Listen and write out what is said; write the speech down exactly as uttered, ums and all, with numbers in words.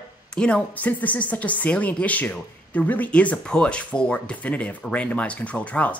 You know, since this is such a salient issue, there really is a push for definitive randomized controlled trials.